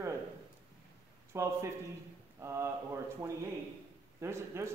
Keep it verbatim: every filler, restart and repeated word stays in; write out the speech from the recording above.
a twelve fifty uh, or a twenty-eight, there's a, there's